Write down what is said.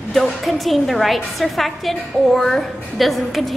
Don't contain the right surfactant or doesn't contain